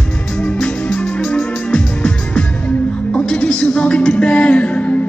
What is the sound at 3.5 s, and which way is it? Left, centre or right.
Music, centre.